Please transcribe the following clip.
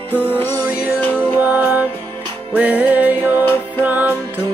Who you are, where you're from, don't.